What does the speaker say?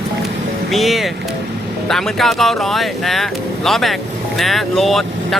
มี 39,900 นะฮะล้อแม็กนะโหลดจัด